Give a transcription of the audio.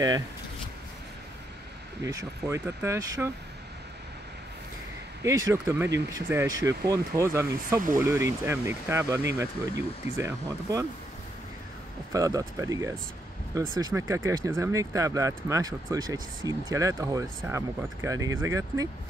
És a folytatása. És rögtön megyünk is az első ponthoz, ami Szabó Lőrinc emléktábla Németvölgyi út 16-ban. A feladat pedig ez. Először is meg kell keresni az emléktáblát, másodszor is egy szintjelet, ahol számokat kell nézegetni.